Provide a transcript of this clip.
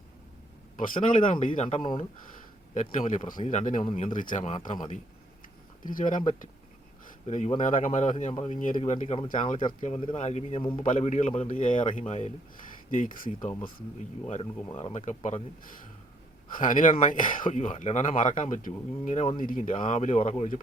പ്രശ്നങ്ങൾ ഇതാണ്. ഈ രണ്ടെണ്ണമാണ് ഏറ്റവും വലിയ പ്രശ്നം. ഈ രണ്ടിനെ ഒന്ന് നിയന്ത്രിച്ചാൽ മാത്രം മതി, തിരിച്ചു വരാൻ പറ്റും. പിന്നെ യുവ നേതാക്കന്മാരെ ഞാൻ പറഞ്ഞു, ഇങ്ങേർക്ക് വേണ്ടി കിടന്ന് ചാനൽ ചർച്ച വന്നിരുന്ന അഴിമി ഞാൻ മുമ്പ് പല വീഡിയോകളും പറഞ്ഞിട്ടുണ്ട്. എ റഹീം ആയാലും ജെയ്ക്ക് സി തോമസ്, അയ്യോ അരുൺകുമാർ എന്നൊക്കെ പറഞ്ഞ് അനിലെണ്ണ, അയ്യോ അനിലെണ്ണനെ മറക്കാൻ പറ്റുമോ? ഇങ്ങനെ വന്നിരിക്കും രാവിലെ ഉറക്കം ഒഴിച്ച്.